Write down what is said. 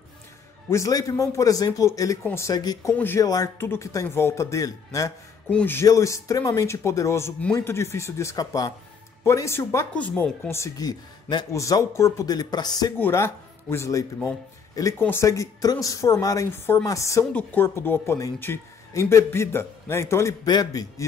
O Slapemon, por exemplo, ele consegue congelar tudo que está em volta dele, né? Com um gelo extremamente poderoso, muito difícil de escapar. Porém, se o Bacchusmon conseguir, né, usar o corpo dele para segurar o Slapemon, ele consegue transformar a informação do corpo do oponente em bebida, né? Então ele bebe